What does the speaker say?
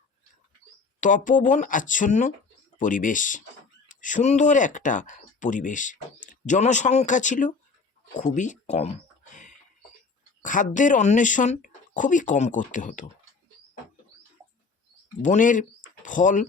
তপোবন আচ্ছন্ন পরিবেশ, সুন্দর একটা পরিবেশ। জনসংখ্যা ছিল খুবই কম, খাদ্যের অন্বেষণ খুবই কম করতে হতো। বনের ফল।